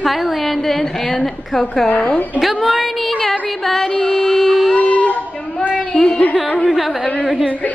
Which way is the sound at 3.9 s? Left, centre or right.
Left.